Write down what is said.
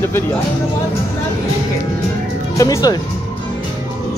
The video. Let me see.